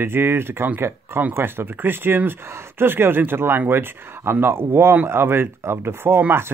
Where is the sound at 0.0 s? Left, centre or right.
Right.